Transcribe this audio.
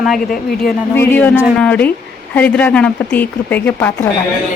ಚೆನ್ನಾಗಿದೆ. ವಿಡಿಯೋನ ನೋಡಿ ಹರಿದ್ರಾ ಗಣಪತಿ ಕೃಪೆಗೆ ಪಾತ್ರರಾಗಿ.